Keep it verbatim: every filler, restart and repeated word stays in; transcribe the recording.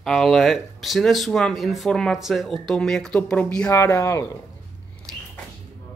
Ale přinesu vám informace o tom, jak to probíhá dál. Jo.